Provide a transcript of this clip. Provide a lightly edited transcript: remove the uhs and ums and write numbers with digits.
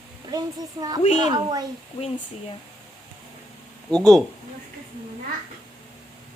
Princess nga Queen. Paaway. Queen siya. Ugo. Maskas mo na.